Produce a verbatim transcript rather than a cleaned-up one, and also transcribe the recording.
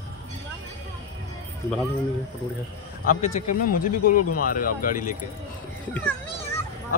बना दो mummy photo. आपके चक्कर में मुझे भी गोल गोल घुमा रहे हो आप गाड़ी लेके।